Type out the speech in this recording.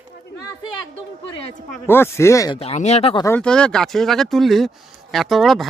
না, সে একদম উপরে আছে, পাবে। ও সে আমি একটা কথা বলতে হবে, গাছে তাকে তুললি এত বড়।